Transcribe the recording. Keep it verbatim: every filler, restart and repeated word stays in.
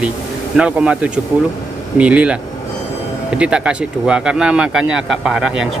nol koma tujuh puluh mili lah. Jadi tak kasih dua karena makannya agak parah yang.